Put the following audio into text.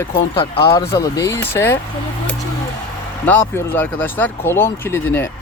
Kontak arızalı değilse ne yapıyoruz arkadaşlar? Kolon kilidini